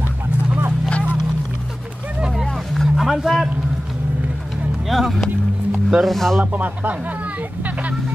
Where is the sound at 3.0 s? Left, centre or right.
Centre.